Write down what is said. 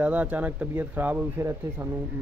زیادہ اچانک طبیعت خراب ہوئی، فیر ایتھے سانوں۔